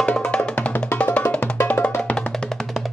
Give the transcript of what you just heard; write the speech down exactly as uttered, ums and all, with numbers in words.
(no speech)